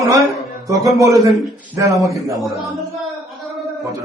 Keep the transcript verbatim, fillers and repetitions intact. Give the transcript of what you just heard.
হয় তখন বলে দেন দেন আমাকে। কত।